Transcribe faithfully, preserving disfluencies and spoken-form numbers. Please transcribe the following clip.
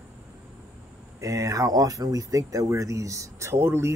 And how often we think that we're these totally